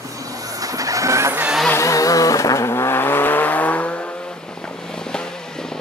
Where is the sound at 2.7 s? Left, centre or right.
Left.